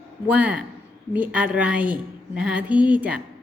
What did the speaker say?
ว่ามีอะไรนะคะที่จะ